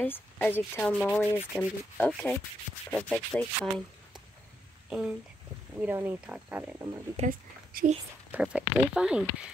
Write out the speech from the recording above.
As you can tell, Molly is going to be okay, perfectly fine. And we don't need to talk about it no more because she's perfectly fine.